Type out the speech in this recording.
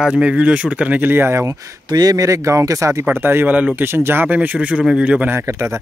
आज मैं video shoot करने के लिए आया हूँ। तो ये मेरे गांव के साथ ही पड़ता है ये वाला लोकेशन, जहाँ पे मैं शुरू शुरू में वीडियो बनाया करता था।